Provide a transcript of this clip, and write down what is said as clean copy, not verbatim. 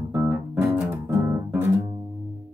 (no speech)